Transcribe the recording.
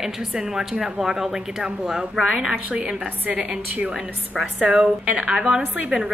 Interested in watching that vlog, I'll link it down below. Ryan actually invested into an Nespresso, and I've honestly been